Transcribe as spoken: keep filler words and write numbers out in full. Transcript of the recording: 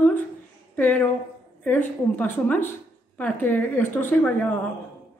Pero es un paso más para que esto se vaya.